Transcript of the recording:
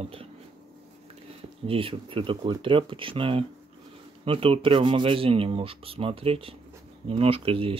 Вот. Здесь вот все такое тряпочное. Ну, это вот прямо в магазине можешь посмотреть. Немножко здесь.